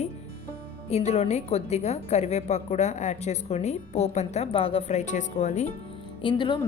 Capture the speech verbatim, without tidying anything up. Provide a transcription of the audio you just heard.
ఇందులోనే కొద్దిగా కరివేపాకు కూడా యాడ్ చేసుకొని పోపు అంతా బాగా ఫ్రై చేసుకోవాలి. ఇందులో.